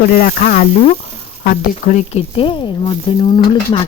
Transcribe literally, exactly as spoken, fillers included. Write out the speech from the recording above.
করে রাখা আলু অর্ধেক করে কেটে এর মধ্যে নুন হলুদ।